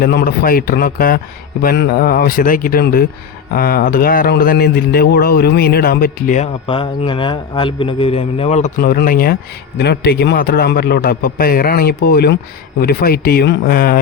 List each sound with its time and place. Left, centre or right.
0.0 s speech: left